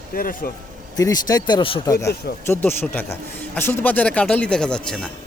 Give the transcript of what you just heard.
1300। 30টায় 1300 টাকা, 1400 টাকা। আসলে তো বাজারে কাঁঠালই দেখা যাচ্ছে না।